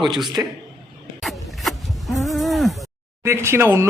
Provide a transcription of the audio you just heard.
চুষতে দেখছি না অন্য।